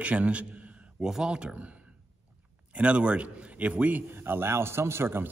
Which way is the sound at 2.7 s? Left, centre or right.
Right.